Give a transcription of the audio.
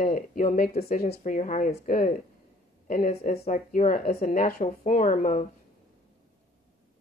That you'll make decisions for your highest good. And it's like it's a natural form of